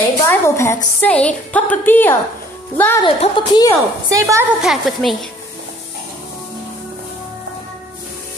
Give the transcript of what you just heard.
Bible Pack. Say Papa Pio. Louder, Papa Pio. Say Bible Pack with me.